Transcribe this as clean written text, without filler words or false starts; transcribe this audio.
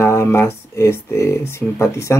Nada más simpatizante.